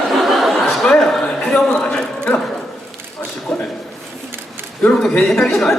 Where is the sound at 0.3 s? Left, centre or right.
Centre.